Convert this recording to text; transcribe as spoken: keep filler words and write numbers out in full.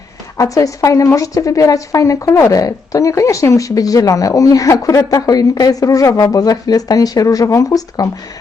A co jest fajne, możecie wybierać fajne kolory. To niekoniecznie musi być zielone. U mnie akurat ta choinka jest różowa, bo za chwilę stanie się różową chustką.